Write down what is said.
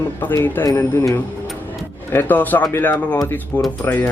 Magpakita eh, nandun eh. Ito sa kabila mga otits, puro fry.